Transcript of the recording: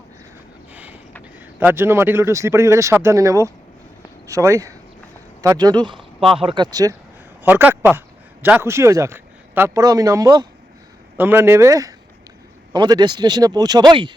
তার জন্য মাটিগুলো একটু স্লিপারি হয়ে গেছে, সাবধানে নেব সবাই। তার জন্য একটু পা হরকাচ্ছে, হরকাক পা, যা খুশি হয়ে যাক, তারপরেও আমি নামবো। আমরা নেবে আমাদের ডেস্টিনেশনে পৌঁছাবোই।